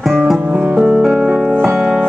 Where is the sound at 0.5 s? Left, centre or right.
Right; by 2.0 s centre.